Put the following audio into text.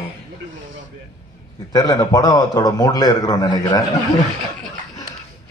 தெரியல, இந்த படத்தோட மூட்லேயே இருக்கிறோம்னு நினைக்கிறேன்.